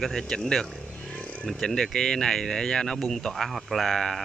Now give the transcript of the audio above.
Có thể chỉnh được, mình chỉnh được cái này để cho nó bung tỏa hoặc là.